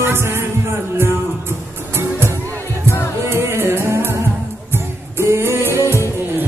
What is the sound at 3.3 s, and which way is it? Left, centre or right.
Music, right.